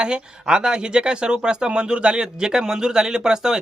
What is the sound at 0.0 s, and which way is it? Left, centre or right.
Speech, right.